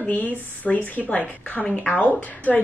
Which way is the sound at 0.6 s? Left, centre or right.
Centre.